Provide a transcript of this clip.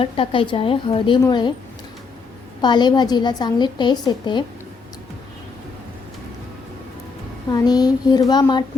टाकायची आहे. हळदीमुळे पालेभाजीला चांगली टेस्ट येते. आणि हिरवा माठ.